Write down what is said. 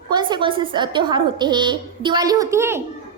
कौन से कौन से त्योहार होते हैं? दिवाली होती है?